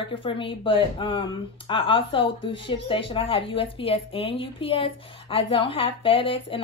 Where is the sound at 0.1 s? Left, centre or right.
Left.